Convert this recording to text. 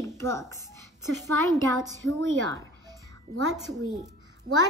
Books to find out who we are, what